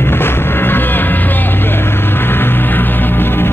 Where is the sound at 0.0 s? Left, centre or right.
Left.